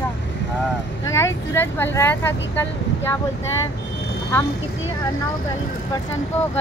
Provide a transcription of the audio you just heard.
हाँ। तो गाइस सूरज बोल रहा था कि कल क्या बोलते हैं, हम किसी अननोन पर्सन को।